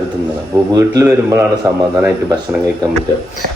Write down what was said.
തിന്നണം. അപ്പോൾ വീട്ടിൽ വരുമ്പോഴാണ് സമാധാനമായിട്ട് ഭക്ഷണം കഴിക്കാൻ പറ്റുക.